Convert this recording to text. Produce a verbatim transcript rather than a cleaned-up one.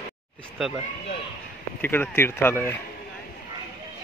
स्थल आहे, तिकडं तीर्थालय आहे.